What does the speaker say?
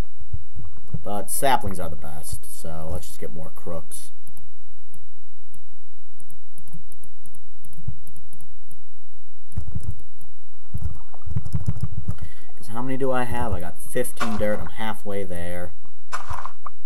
But saplings are the best, so let's just get more crooks. Because how many do I have? I got 15 dirt. I'm halfway there.